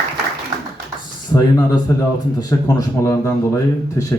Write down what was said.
Sayın Aras Ali Altıntaş'a konuşmalarından dolayı teşekkür.